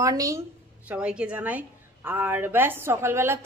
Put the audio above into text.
Morning সবাইকে জানাই। আর ব্যাস সকালবেলা।